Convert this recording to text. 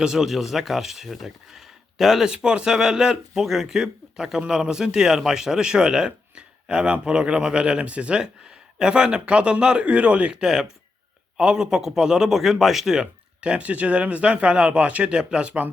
Kızılyıldız'la karşılaşacak. Değerli spor severler, bugünkü takımlarımızın diğer maçları şöyle. Hemen programı verelim size. Efendim, Kadınlar Euroleague'de Avrupa Kupaları bugün başlıyor. Temsilcilerimizden Fenerbahçe deplasmanda.